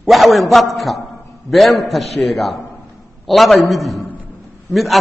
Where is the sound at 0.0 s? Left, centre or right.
Centre.